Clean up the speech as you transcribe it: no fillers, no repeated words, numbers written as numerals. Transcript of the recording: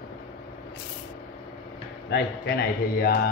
Đây, cái này thì.